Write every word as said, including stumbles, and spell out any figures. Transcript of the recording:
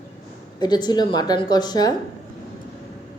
এটা ছিল মাটন কষা।